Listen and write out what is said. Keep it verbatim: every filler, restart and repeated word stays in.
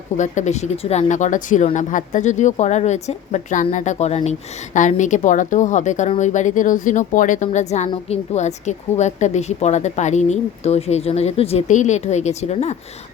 খুব একটা বেশি কিছু রান্না করা ছিল না। ভাতটা যদিও করা রয়েছে, বাট রান্নাটা করা নেই। আর মেয়েকে পড়াতেও হবে, কারণ ওই বাড়িতে রোজ দিনও পড়ে তোমরা জানো, কিন্তু আজকে খুব একটা বেশি পড়াতে পারিনি। তো সেই জন্য যেহেতু যেতেই লেট হয়ে গেছিলো না।